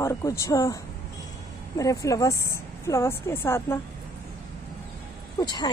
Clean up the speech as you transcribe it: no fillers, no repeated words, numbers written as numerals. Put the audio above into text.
और कुछ मेरे फ्लावर्स के साथ ना कुछ।